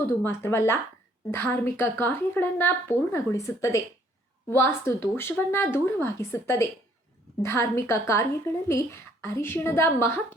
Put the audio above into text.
ಮಾತ್ರವಲ್ಲ, ಧಾರ್ಮಿಕ ಕಾರ್ಯಗಳನ್ನು ಪೂರ್ಣಗೊಳಿಸುತ್ತದೆ, ವಾಸ್ತು ದೋಷವನ್ನು ದೂರವಾಗಿಸುತ್ತದೆ. ಧಾರ್ಮಿಕ ಕಾರ್ಯಗಳಲ್ಲಿ ಅರಿಶಿಣದ ಮಹತ್ವ.